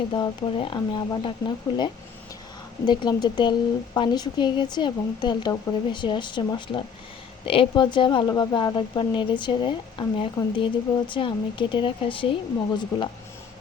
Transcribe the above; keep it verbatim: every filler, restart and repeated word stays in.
দেওয়ার পরে আমি আবার ঢাকনা খুলে দেখলাম যে তেল পানি শুকিয়ে গেছে এবং তেলটা উপরে ভেসে আসছে মশলার। তো এই পর্যায়ে ভালোভাবে আর একবার নেড়ে ছেড়ে আমি এখন দিয়ে দিব হচ্ছে আমি কেটে রাখা সেই মগজগুলা।